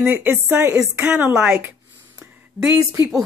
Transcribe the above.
And it's kind of like these people.